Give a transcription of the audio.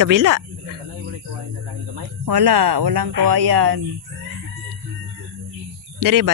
Kabila. Wala, walang kawayan. Dire ba?